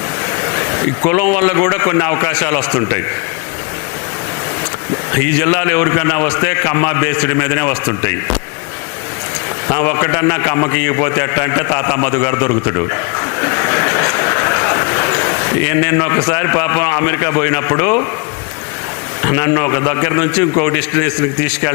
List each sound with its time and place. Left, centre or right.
0.4 s a man's voice: left
5.1 s a man's voice: left
9.6 s a man's voice: left
19.2 s a man's voice: left